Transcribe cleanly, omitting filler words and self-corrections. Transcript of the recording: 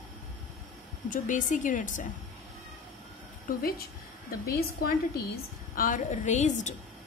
जो basic units हैं, to which the base quantities are raised.